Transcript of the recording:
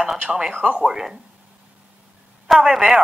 能成为合伙人。大卫·维尔。